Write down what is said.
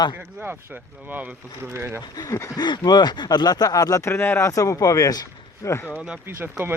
Jak zawsze, no mamy pozdrowienia. Bo, a dla trenera co mu powiesz? To napiszę w komentarzu.